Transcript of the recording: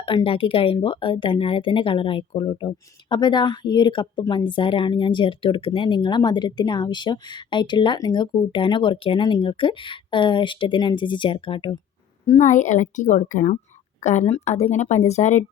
ഉണ്ടാക്കി കഴിയുമ്പോൾ അത് തന്നാലെ തന്നെ കളറായിക്കോളൂ കേട്ടോ. അപ്പോൾ ഇതാ ഈ ഒരു കപ്പ് പഞ്ചസാരയാണ് ഞാൻ ചേർത്ത് കൊടുക്കുന്നത്. നിങ്ങളെ മധുരത്തിന് ആവശ്യം ആയിട്ടുള്ള നിങ്ങൾ കൂട്ടാനോ കുറയ്ക്കാനോ നിങ്ങൾക്ക് ഇഷ്ടത്തിനനുസരിച്ച് ചേർക്കാം കേട്ടോ. നന്നായി ഇളക്കി കൊടുക്കണം. കാരണം അതിങ്ങനെ പഞ്ചസാര ഇട്ട്.